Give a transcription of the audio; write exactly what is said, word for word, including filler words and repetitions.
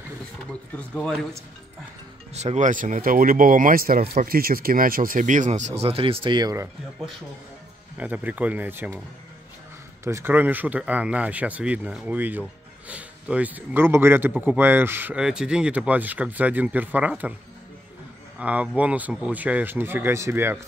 С тобой тут разговаривать. Согласен, это у любого мастера фактически начался бизнес за триста евро. Я пошел. Это прикольная тема. То есть, кроме шуток. А, на, сейчас видно, увидел. То есть, грубо говоря, ты покупаешь эти деньги, ты платишь как за один перфоратор, а бонусом получаешь нифига себе акцию.